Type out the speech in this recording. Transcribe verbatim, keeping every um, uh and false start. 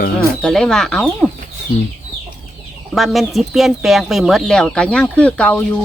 เออก็เลยว่าเอ้า อืม ว่าแม่นสิเปลี่ยนแปลงไปหมดแล้วก็ยังคือเก่าอยู่